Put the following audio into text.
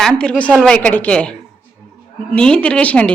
ನಾನು ತಿರ್ಗಿಸಲ್ವಾ ಈ ಕಡೆಗೆ? ನೀನು ತಿರ್ಗಿಸ್ಕೊಂಡು.